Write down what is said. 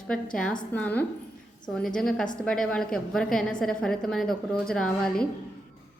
Expect చేస్తున్నాను. So నిజంగా కష్టపడే వాళ్ళకి ఎవరికైనా సరే ఫలితం అనేది ఒక రోజు రావాలి.